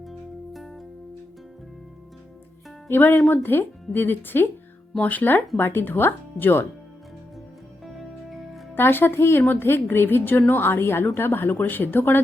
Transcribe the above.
এবার এর মধ্যে দিয়ে দিচ্ছি মশলার বাটি ধোয়া জল। তার সাথেই এর মধ্যে গ্রেভির জন্য আর এই আলুটা ভালো করে সেদ্ধ করার